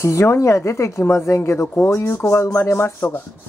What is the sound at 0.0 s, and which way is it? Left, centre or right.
A woman's voice, left.